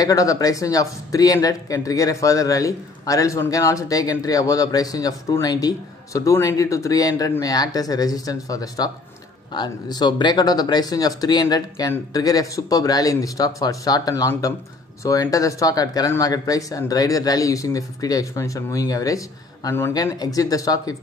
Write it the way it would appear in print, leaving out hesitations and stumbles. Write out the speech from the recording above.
Breakout of the price range of 300 can trigger a further rally, or else one can also take entry above the price range of 290. So 290 to 300 may act as a resistance for the stock. And so breakout of the price range of 300 can trigger a superb rally in the stock for short and long term. So enter the stock at current market price and ride the rally using the 50-day exponential moving average. And one can exit the stock if